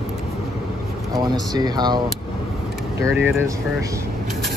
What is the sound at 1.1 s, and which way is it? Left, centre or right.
Speech, centre.